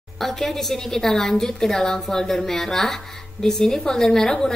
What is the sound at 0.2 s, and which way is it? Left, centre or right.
A woman's voice, centre.